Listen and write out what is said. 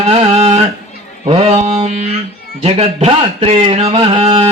ఓం జగద్ధాత్రే నమః.